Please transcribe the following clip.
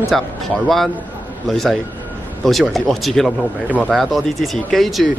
今集台灣女婿到此為止，我自己諗到個名，希望大家多啲支持，記住。